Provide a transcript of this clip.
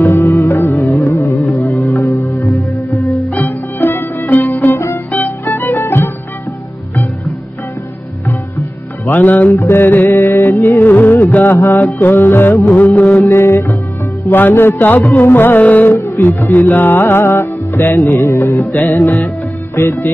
වනාන්තරේ නිල් ගහ කොළ මුනුනේ වන සපුමල් පිපිලා තැනින් තැන.